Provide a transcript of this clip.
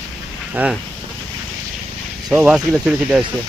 হ্যাঁ, সব হাঁসগুলো ছুটে ছুটে আসছে।